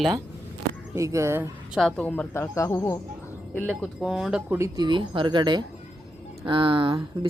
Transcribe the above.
ಇಲ್ಲ, ಈಗ ಚಹಾ ತೊಗೊಂಬರ್ತಾಳೆ ಕಾವು. ಇಲ್ಲೇ ಕುತ್ಕೊಂಡು ಕುಡಿತೀವಿ ಹೊರಗಡೆ.